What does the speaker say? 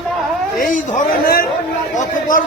এই ধরনের অতপর।